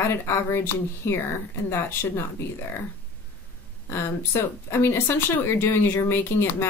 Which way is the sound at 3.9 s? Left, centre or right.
Left.